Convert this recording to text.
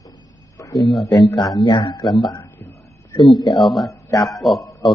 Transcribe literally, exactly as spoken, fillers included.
จึงว่าเป็นการยากลำบากอยู่ซึ่งจะเอามาจับออกเอา